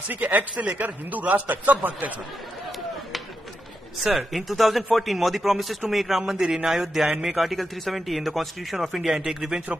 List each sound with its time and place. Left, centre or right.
0.1 s a man's voice: right
4.0 s a man's voice: centre